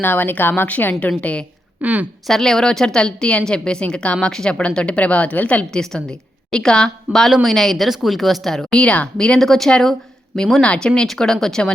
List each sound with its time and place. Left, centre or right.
0.0 s a woman's voice: centre